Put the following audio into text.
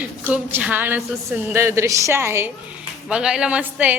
खूप छान असं सुंदर दृश्य आहे, बघायला मस्त आहे.